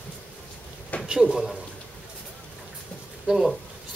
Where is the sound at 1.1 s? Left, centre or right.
Centre.